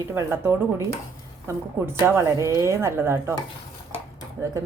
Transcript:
വെള്ളത്തോടു കൂടി നമുക്ക് കുടിച്ചാൽ വളരെ നല്ലതാണ് കേട്ടോ. അതൊക്കെ.